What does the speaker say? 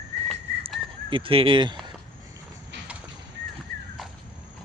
इथे.